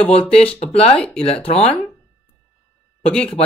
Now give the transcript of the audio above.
Voltage apply, elektron pergi kepada